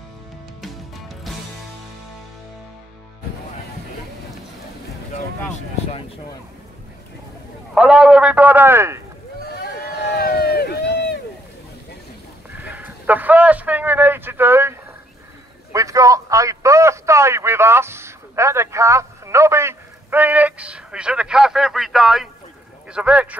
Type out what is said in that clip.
Hello everybody! The first thing we need to do, we've got a birthday with us at the CAF. Nobby Phoenix, who's at the CAF every day, is a veteran.